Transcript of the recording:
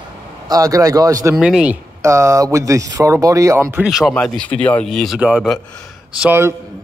G'day guys, the Mini with the throttle body. I'm pretty sure I made this video years ago, but so